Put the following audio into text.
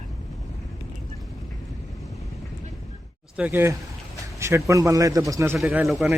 मस्त की शेड पण बनला आहे इथं बसण्यासाठी काही लोकांना.